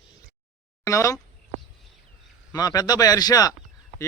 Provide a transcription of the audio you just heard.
మా పెద్దబ్బాయి హర్ష.